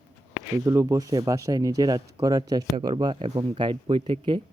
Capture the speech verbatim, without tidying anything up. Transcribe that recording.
এগুলো বসে বাসায় নিজেরা করার চেষ্টা করবা এবং গাইড বই থেকে।